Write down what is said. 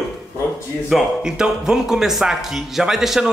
Prontíssimo. Bom, então vamos começar aqui. Já vai deixando o